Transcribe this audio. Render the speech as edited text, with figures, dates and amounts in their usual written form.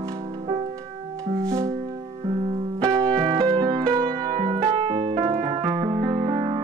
(no speech)